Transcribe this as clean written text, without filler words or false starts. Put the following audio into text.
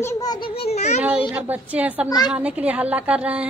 इधर बच्चे हैं, सब नहाने के लिए हल्ला कर रहे हैं।